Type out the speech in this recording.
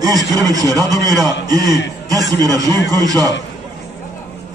I Škrbiće Radomira i Desimira Živkovića.